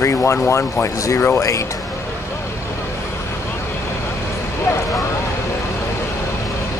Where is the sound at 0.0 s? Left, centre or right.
Left.